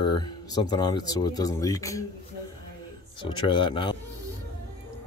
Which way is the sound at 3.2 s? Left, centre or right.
Centre.